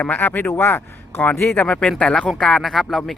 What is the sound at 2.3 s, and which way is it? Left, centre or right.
Speech, centre.